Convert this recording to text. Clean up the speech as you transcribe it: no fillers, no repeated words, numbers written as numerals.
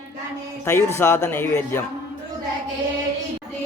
தயிர் சாத நைவேத்தியம்.